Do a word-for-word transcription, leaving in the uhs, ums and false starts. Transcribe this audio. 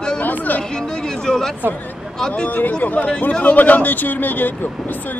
Ölümün eşiğinde geziyorlar. Adli tıp kurumları Bunu engel oluyor. propagandaya çevirmeye gerek yok. Biz söyleyeceğiz.